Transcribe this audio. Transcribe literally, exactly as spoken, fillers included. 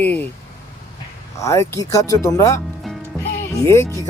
আর কি খাচ্ছ তোমরা? এ কি?